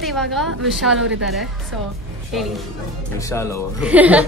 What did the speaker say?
ಇವಾಗ ವಿಶಾಲ್ ಅವರಿದ್ದಾರೆ, ಸೊ ಹೇಳಿ. ವಿಶಾಲ್ ಅವರು.